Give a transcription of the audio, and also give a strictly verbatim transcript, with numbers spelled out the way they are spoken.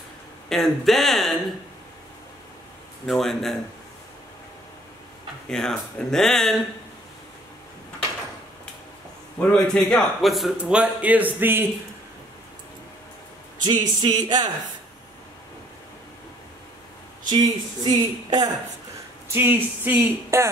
And then, no and then. Yeah, and then, what do I take out? What's the, what is the G C F? G C F. G C F.